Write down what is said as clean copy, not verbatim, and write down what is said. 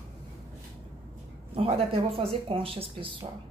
No rodapé eu vou fazer conchas, pessoal.